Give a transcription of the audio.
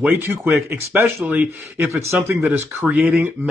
Way too quick, especially if it's something that is creating